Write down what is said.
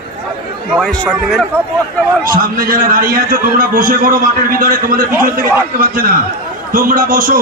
Mahesh shot নেবেন। সামনে যারা দাঁড়িয়ে আছো তোমরা বসে পড়ো মাঠের ভিতরে, তোমাদের পিছন থেকে দেখতে পাচ্ছে না, তোমরা বসো।